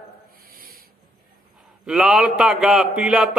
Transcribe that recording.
لال دھاگا، پیلا۔